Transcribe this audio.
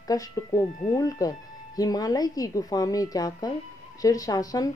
कष्ट को भूलकर हिमालय की गुफा में जाकर शीर्षासन